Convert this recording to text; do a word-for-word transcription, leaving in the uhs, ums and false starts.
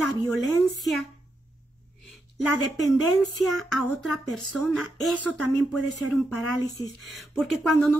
La violencia, la dependencia a otra persona, eso también puede ser un parálisis, porque cuando